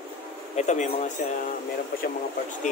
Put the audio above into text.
Ito, meron pa siyang mga parts dito.